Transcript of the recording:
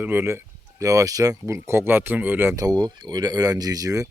Böyle yavaşça bu koklattığım ölen tavuğu, ölen civcivi.